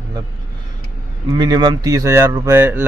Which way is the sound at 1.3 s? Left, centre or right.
Centre.